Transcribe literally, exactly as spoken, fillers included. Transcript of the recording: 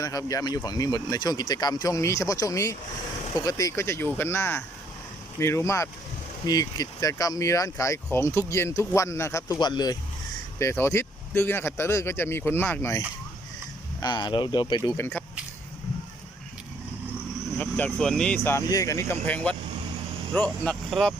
นะครับย้ายมาอยู่ฝั่งนี้หมดในช่วงกิจกรรมช่วงนี้เฉพาะช่วงนี้ ปกติก็จะอยู่กันหน้า มีรูมาศ มีกิจกรรมมีร้านขายของทุกเย็นทุกวันนะครับ ทุกวันเลย แต่เสาร์อาทิตย์ดึกนะขัตฤกษ์ก็จะมีคนมากหน่อย อ่า เราเดี๋ยวไปดูกันครับ ครับจากส่วนนี้สามแยกอันนี้กำแพงวัด เราะนะครับ